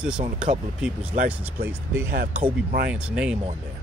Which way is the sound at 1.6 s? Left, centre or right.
Centre.